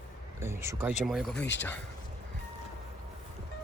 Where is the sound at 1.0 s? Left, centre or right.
Centre.